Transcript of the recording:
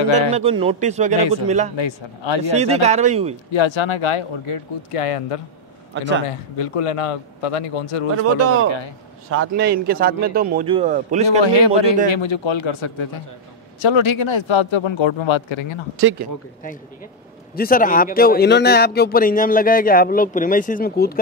अंदर में कोई नोटिस वगैरह कुछ मिला? नहीं सर, आज सीधी कार्रवाई हुई। ये अचानक आए और गेट कूद के आए अंदर। अच्छा। इन्होंने बिल्कुल है ना, पता नहीं कौन से रूल्स वो तो आए। साथ में इनके साथ में तो मौजूद पुलिस कर्मी मौजूद है। ये मुझे कॉल कर सकते थे। चलो ठीक है ना, इस बात पे अपन कोर्ट में बात करेंगे ना। ठीक है, okay, thank you. Ji sir, आपके इन्होंने आपके ऊपर इल्जाम लगाया कि आप लोग प्रीमाइसिस में कूद।